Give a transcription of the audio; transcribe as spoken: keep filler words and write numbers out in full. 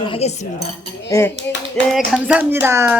하겠습니다. 예, 예, 감사합니다.